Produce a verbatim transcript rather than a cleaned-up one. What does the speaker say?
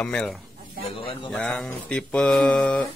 Damel. Yang tipe.